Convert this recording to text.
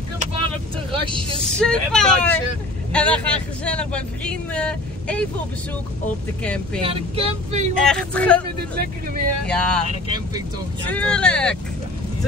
Een warm terrasje. Super! En we gaan gezellig bij vrienden even op bezoek op de camping. Naar de camping, echt met dit lekkere weer. Ja. Naar de camping toch? Tuurlijk!